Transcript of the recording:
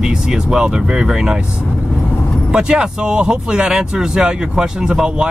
DC as well. They're very, very nice. But yeah, so hopefully that answers your questions about why